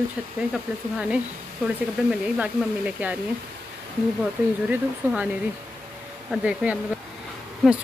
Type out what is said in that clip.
छत पे कपड़े सुखाने, थोड़े से कपड़े मिल गए, बाकी मम्मी लेके आ रही हैं। धूप बहुत तेज हो रही है, धूप सुखा नहीं रही। और देखो यहाँ पे मैं।